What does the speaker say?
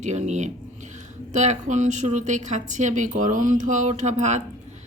নিয়ে। তো এখন শুরুতেই খাচ্ছি আমি গরম ধোয়া ওঠা ভাত।